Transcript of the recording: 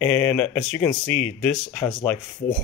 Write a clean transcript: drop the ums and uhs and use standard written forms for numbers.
And as you can see, this has like four.